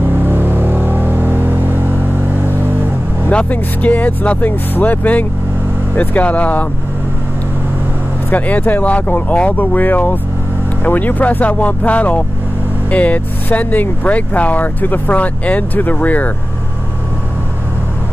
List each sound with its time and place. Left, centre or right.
0.0 s vehicle: right
3.3 s speech: left
8.3 s speech: left